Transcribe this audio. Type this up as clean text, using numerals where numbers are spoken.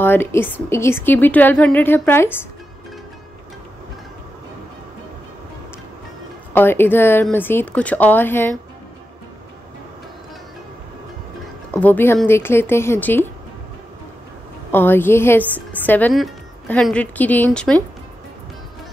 और इसकी भी 1200 है प्राइस। और इधर मज़ीद कुछ और हैं, वो भी हम देख लेते हैं जी। और ये है 700 की रेंज में।